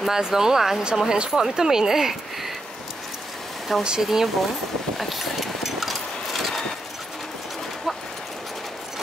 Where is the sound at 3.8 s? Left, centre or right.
Centre.